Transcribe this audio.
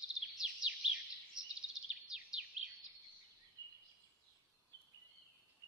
(no speech)